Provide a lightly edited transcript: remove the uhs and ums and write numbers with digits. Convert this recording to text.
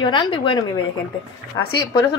Llorando y bueno, mi bella gente. Así, por eso.